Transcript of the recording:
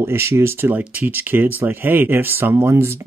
issues to like teach kids, like, hey, if someone's